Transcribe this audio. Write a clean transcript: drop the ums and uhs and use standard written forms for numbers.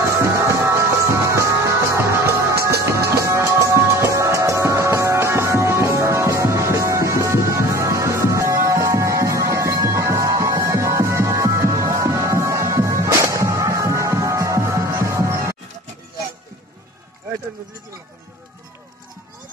(no speech)